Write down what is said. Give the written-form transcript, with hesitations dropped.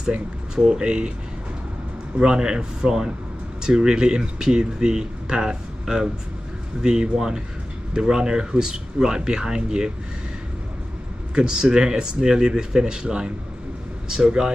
For a runner in front to really impede the path of the runner who's right behind you, considering it's nearly the finish line. So guys,